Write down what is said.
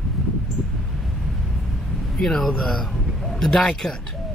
You know, the die cut.